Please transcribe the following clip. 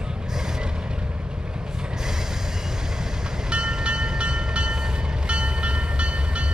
(no speech)